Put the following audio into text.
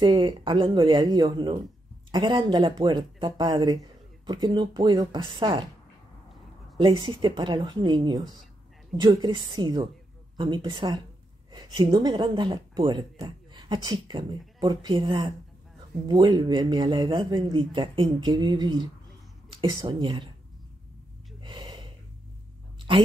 Hablándole a Dios, ¿no? Agranda la puerta, Padre, porque no puedo pasar. La hiciste para los niños. Yo he crecido a mi pesar. Si no me agrandas la puerta, achícame, por piedad. Vuélveme a la edad bendita en que vivir es soñar.